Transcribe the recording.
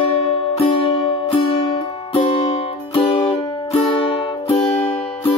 (no speech)